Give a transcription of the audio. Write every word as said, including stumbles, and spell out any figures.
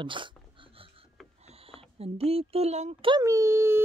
Andito lang kami.